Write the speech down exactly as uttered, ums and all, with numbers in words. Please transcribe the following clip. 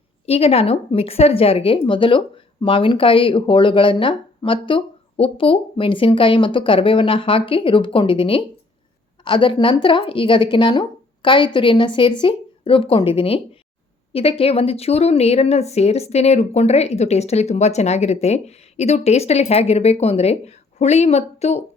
ಈಗ ನಾನು ಮಿಕ್ಸರ್ ಜಾರ್ಗೆ ಮೊದಲು ಮಾವಿನಕಾಯಿ ಹೋಳುಗಳನ್ನು ಮತ್ತು ಉಪ್ಪು, ಮೆಣಸಿನ್ಕಾಯಿ ಮತ್ತು ಕರಿಬೇವನ್ನು ಹಾಕಿ ರುಬ್ಕೊಂಡಿದ್ದೀನಿ. ಅದರ ನಂತರ ಈಗ ಅದಕ್ಕೆ ನಾನು ಕಾಯಿ ತುರಿಯನ್ನು ಸೇರಿಸಿ ರುಬ್ಕೊಂಡಿದ್ದೀನಿ. ಇದಕ್ಕೆ ಒಂದು ಚೂರು ನೀರನ್ನು ಸೇರಿಸ್ದೇನೆ ರುಬ್ಕೊಂಡ್ರೆ ಇದು ಟೇಸ್ಟಲ್ಲಿ ತುಂಬ ಚೆನ್ನಾಗಿರುತ್ತೆ. ಇದು ಟೇಸ್ಟಲ್ಲಿ ಹೇಗಿರಬೇಕು ಅಂದರೆ ಹುಳಿ ಮತ್ತು.